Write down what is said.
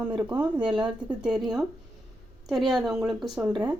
இருக்கும். இது எல்லாத்துக்கும் தெரியும், தெரியாதவங்களுக்கு சொல்கிறேன்.